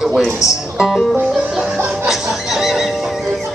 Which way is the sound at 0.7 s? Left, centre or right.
Centre.